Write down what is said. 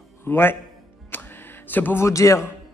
Ouais. C'est pour vous dire.